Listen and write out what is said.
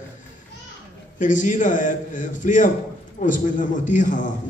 Jeg kan sige dig, at flere byrådsmedlemmer, de har